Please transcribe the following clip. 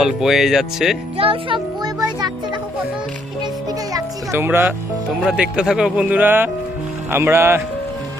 বয়ে যাচ্ছে, জল সব বয়ে বয়ে যাচ্ছে। দেখো কত স্পিডে স্পিডে যাচ্ছে। তোমরা তোমরা দেখতে থাকো বন্ধুরা, আমরা।